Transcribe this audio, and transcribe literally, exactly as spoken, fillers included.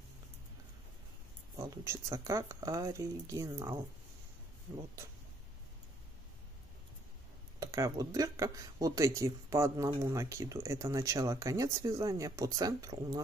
Получится как оригинал. Вот такая вот дырка. Вот эти по одному накиду, это начало-конец вязания. По центру у нас.